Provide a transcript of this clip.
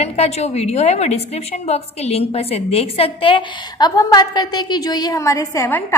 का जो वीडियो है वो डिस्क्रिप्शन बॉक्स के लिंक पर से देख सकते हैं। अब हम बात करते हैं कि जो ये हमारे 7